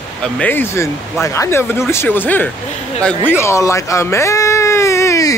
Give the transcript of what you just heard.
Amazing. Like, I never knew this shit was here. Like, we are like amazed.